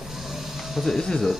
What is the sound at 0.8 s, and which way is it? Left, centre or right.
Speech, centre.